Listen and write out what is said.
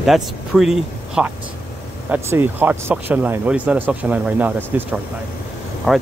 That's pretty hot. That's a hot suction line. Well, it's not a suction line right now. That's discharge line. All right.